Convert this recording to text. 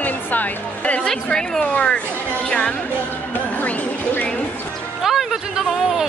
Inside. Is it cream or jam? Cream. Cream. 아, 이거 진짜 너무.